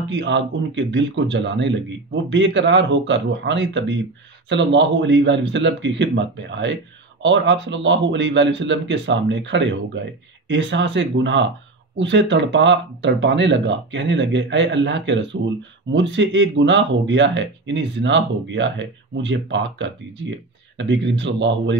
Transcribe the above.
की आग उनके दिल को जलाने लगी। वो बेकरार होकर रूहानी तबीब सल्लल्लाहु अलैहि वसल्लम की खिदमत में आए और आप सल्लल्लाहु अलैहि वसल्लम के सामने खड़े हो गए। एहसास गुनाह उसे तड़पाने लगा। कहने लगे, ऐ अल्लाह के रसूल, मुझसे एक गुनाह हो गया है, यानी ज़िना हो गया है, मुझे पाक कर दीजिए। नबी करीम सल्लल्लाहु अलैहि।